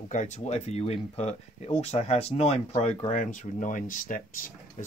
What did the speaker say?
Will go to whatever you input. It also has 9 programs with 9 steps as